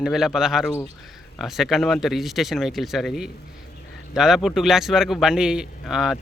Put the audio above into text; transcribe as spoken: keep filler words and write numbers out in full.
రెండు వేల పదహారు second month registration vehicle sir ఇది. దాదాపు టూ ల్యాక్స్ వరకు బండి. ఆ,